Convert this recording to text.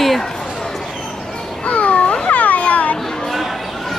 Oh, hi, Audrey.